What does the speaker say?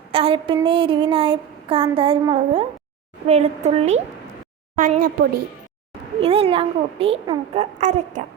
അരപ്പിന്റെ എരിവിനായി കാന്താരി മുളക്, വെളുത്തുള്ളി, മഞ്ഞൾപ്പൊടി ഇതെല്ലാം കൂട്ടി നമുക്ക് അരയ്ക്കാം.